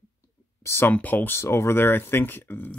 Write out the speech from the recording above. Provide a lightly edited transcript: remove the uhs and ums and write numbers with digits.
some posts over there. I think